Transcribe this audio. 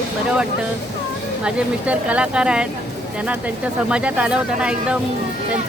बरं वाटतं. माझे मिस्टर कलाकार आहेत, त्यांना त्यांच्या समाजात आल्यावर त्यांना एकदम त्यांचं.